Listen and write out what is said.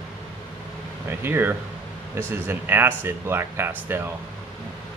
Right here, this is an acid black pastel.